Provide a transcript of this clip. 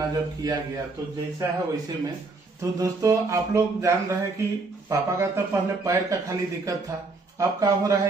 जब किया गया तो जैसा है वैसे में। तो दोस्तों आप लोग जान रहे हैं कि पापा का तो पहले पैर का खाली दिक्कत था, अब क्या हो रहा है।